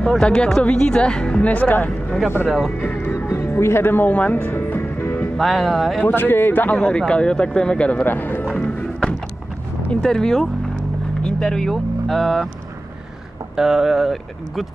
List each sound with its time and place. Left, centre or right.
0.2 s speech: centre
2.4 s speech: centre
2.8 s music: left
5.4 s speech: centre
6.0 s speech: left; by 8.0 s centre
8.0 s speech: left
8.5 s music: centre
9.8 s speech: centre
13.6 s speech: centre